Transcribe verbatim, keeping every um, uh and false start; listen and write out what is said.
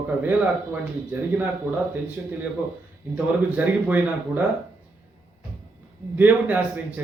ఒకవేళ అటువంటివి జరిగినా కూడా, తెలిసో తెలియకో ఇంతవరకు జరిగిపోయినా కూడా దేవుణ్ణి ఆశ్రయించండి.